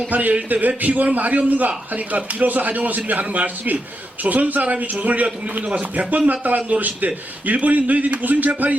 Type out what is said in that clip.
공판이 열릴 때 왜 피고는 말이 없는가 하니까 비로소 한용운 스님이 하는 말씀이 조선 사람이 조선을 위해 독립운동 가서 100번 맞다간 노릇인데 일본인 너희들이 무슨 재판이냐.